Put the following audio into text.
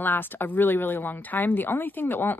Last a really, really long time. The only thing that won't